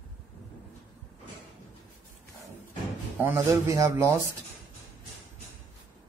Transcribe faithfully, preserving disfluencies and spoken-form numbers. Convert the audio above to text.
On other we have lost.